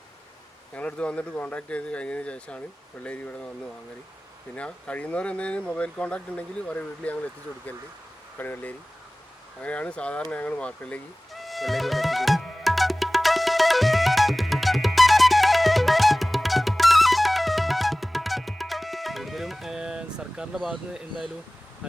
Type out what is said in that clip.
ഞങ്ങളടുത്ത് വന്നിട്ട് കോൺടാക്ട് ചെയ്ത് കഴിഞ്ഞതിന് ശേഷമാണ് വെള്ളരി ഇവിടെ നിന്ന് വന്ന് വാങ്ങൽ. പിന്നെ കഴിയുന്നവർ എന്തെങ്കിലും മൊബൈൽ കോൺടാക്ട് ഉണ്ടെങ്കിൽ ഓരോ വീട്ടിൽ ഞങ്ങൾ എത്തിച്ചു കൊടുക്കലുണ്ട് കണിവെള്ളരി. അങ്ങനെയാണ് സാധാരണ ഞങ്ങൾ മാർക്കറ്റിലേക്ക് വെള്ളരി ഇവിടെ എത്തിച്ചു കൊടുക്കുന്നത്. കൂടുതലും സർക്കാരിന്റെ ഭാഗത്ത് നിന്ന് എന്തായാലും.